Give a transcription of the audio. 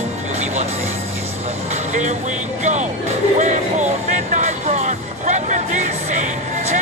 You'll be one day in his level. Here we go. Red Bull Midnight Run, reppin' DC.